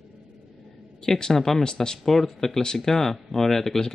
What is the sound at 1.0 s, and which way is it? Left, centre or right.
Speech, centre.